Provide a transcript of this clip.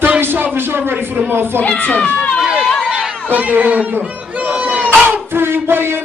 Dirty South, is y'all ready for the motherfucking test? Okay, here we go. I'm freeway.